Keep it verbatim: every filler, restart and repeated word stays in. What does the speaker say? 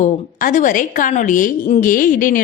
அதுவரை காணொலியை இங்கே இடைநிறுத்துவோம்.